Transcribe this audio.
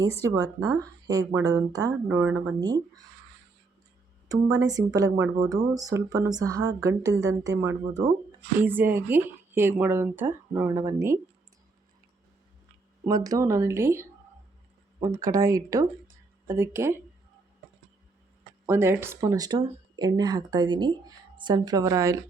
ಕೇಸರಿ ಬಾತ್ನ ಹೇಗೆ ಮಾಡೋದು ಅಂತ ನೋಡೋಣ ಬನ್ನಿ. ತುಂಬಾ ಸಿಂಪಲಾಗಿ ಮಾಡ್ಬೋದು, ಸ್ವಲ್ಪನೂ ಸಹ ಗಂಟಿಲ್ದಂತೆ ಮಾಡ್ಬೋದು. ಈಸಿಯಾಗಿ ಹೇಗೆ ಮಾಡೋದು ಅಂತ ನೋಡೋಣ ಬನ್ನಿ. ಮೊದಲು ನಾನಿಲ್ಲಿ ಒಂದು ಕಡಾಯಿ ಇಟ್ಟು ಅದಕ್ಕೆ 1-2 ಸ್ಪೂನಷ್ಟು ಎಣ್ಣೆ ಹಾಕ್ತಾಯಿದ್ದೀನಿ, ಸನ್ಫ್ಲವರ್ ಆಯಿಲ್.